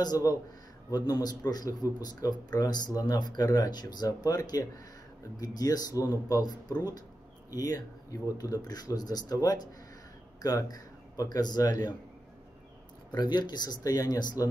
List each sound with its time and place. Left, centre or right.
0.0 s speech: left
13.1 s speech: left